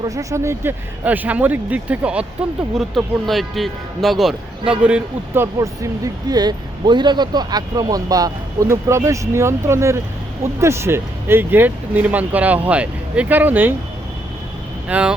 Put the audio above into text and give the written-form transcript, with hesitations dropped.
প্রশাসনিক সামরিক দিক থেকে অত্যন্ত গুরুত্বপূর্ণ একটি নগর। নগরীর উত্তর পশ্চিম দিক দিয়ে বহিরাগত আক্রমণ বা অনুপ্রবেশ নিয়ন্ত্রণের উদ্দেশ্যে এই গেট নির্মাণ করা হয়। এ কারণেই।